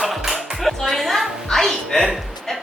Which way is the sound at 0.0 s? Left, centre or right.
Centre.